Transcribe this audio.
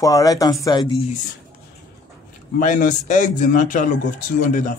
For our right hand side is minus x the natural log of 200.